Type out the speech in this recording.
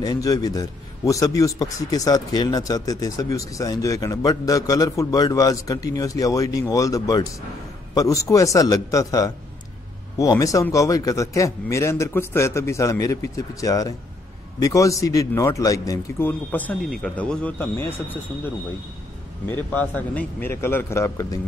Enjoy with her. वो सभी उस पक्षी के साथ खेलना चाहते थे, सभी उसके साथ एंजॉय करना। But the colourful bird was continuously avoiding all the birds. पर उसको ऐसा लगता था, वो हमेशा उनको अवॉइड करता, क्या मेरे अंदर कुछ तो है तभी साला मेरे पीछे पीछे आ रहे हैं। Because she did not like them, क्योंकि वो उनको पसंद ही नहीं करता। वो सोचता मैं सबसे सुंदर हूँ भाई, मेरे पास आके नहीं मेरे कलर खराब कर देंगे।